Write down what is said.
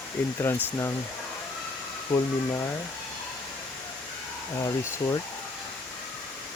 Entrance ng Colmenar Resort.